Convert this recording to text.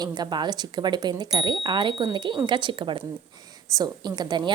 ఇంకా బాగా చిక్కబడిపోయింది కర్రీ. ఆరే కొందికి ఇంకా చిక్కబడుతుంది. సో ఇంకా ధనియాల.